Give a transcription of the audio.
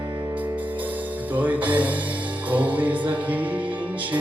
В той день, коли закінчиться.